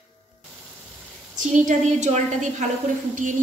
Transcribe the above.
চিনিটা দিয়ে জলটা দিয়ে ভালো করে ফুটিয়ে নিয়ে।